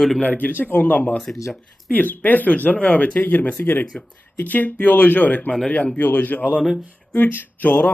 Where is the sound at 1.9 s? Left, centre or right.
Left.